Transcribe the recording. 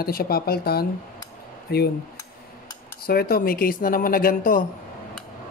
Natin siya papalitan. Ayun. So ito, may case na naman na ganito.